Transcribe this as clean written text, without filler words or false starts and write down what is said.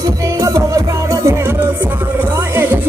ช่วงนี้ครับผมกับเรารถแห่รถสาว101